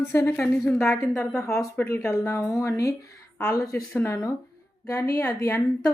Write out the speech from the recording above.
అయినా కనీసం దాటిన తర్వాత హాస్పిటల్కి వెళ్దాము అని ఆలోచిస్తున్నాను. కానీ అది ఎంత.